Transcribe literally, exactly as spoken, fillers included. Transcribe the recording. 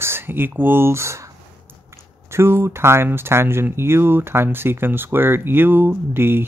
Equals two times tangent u times secant squared u du.